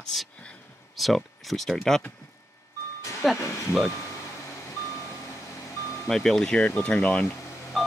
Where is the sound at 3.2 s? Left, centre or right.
Centre.